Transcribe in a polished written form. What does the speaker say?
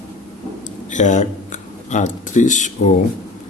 1, 38 ও।